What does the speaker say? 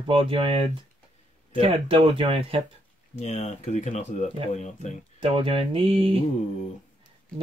Ball jointed, kind of double jointed hip. Yeah, because you can also do that pulling out thing. Double jointed knee. Ooh.